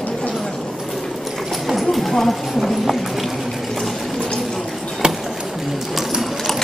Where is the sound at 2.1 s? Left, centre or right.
Centre.